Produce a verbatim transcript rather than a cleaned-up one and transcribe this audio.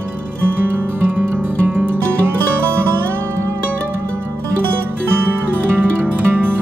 (no speech)